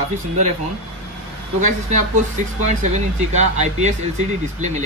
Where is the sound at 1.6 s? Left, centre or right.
Centre.